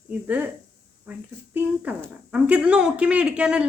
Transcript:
ഇത് ഭയങ്കര പിങ്ക് കളറാണ്. നമുക്കിത് നോക്കി മേടിക്കാൻ.